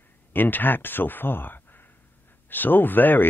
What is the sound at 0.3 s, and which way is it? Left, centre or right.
Speech, left.